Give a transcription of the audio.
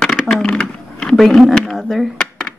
Bring in another.